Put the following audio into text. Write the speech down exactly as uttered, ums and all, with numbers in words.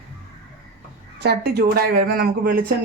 ചട്ടി ചൂടായി വരുമ്പോൾ നമുക്ക് വെളിച്ചെണ്ണ.